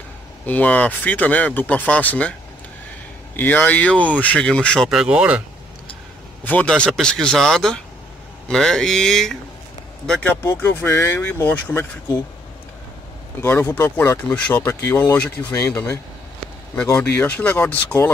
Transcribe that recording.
Uma fita, né? Dupla face, né? E aí eu cheguei no shopping agora, vou dar essa pesquisada, né? E daqui a pouco eu venho e mostro como é que ficou. Agora eu vou procurar aqui no shopping aqui uma loja que venda, né? Negócio de, acho que negócio de escola.